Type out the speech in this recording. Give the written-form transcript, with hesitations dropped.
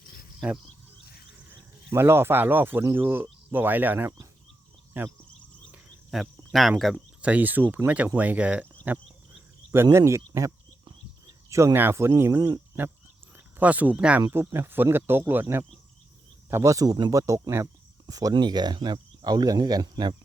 นะครับ มาล่อฟ้าล่อฝนอยู่บ่ไหวแล้วนะครับ นะครับ น้ำกับใส่สูบขึ้นมาจากห้วยก็นะครับ เปลืองเงินอีกนะครับ ช่วงหน้าฝนนี่มันนะครับ พอสูบน้ำปุ๊บนะฝนก็ตกโลดนะครับ ถ้าบ่สูบนะบ่ตกนะครับ ฝนนี่ก็นะครับ เอาเรื่องคือกันนะครับ